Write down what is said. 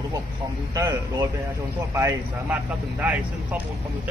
ระบบคอมพิวเตอร์ โดยประชาชนทั่วไปสามารถเข้าถึงได้ซึ่งข้อมูลคอมพิวเตอร์